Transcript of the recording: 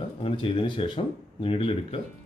അങ്ങനെ ചെയ്തതിന് ശേഷം നീഡിലെടുക്കുക.